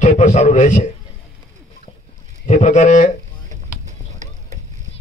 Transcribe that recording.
પણ સારું રહે છે. જે પ્રકારે.